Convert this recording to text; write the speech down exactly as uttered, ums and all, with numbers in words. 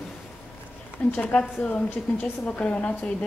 Încercați încet, încet să vă creionați o idee.